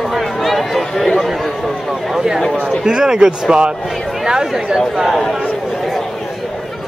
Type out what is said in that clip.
He's in a good spot. Now he's in a good spot.